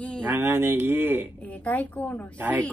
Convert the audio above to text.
長ネギ、大根おろし。大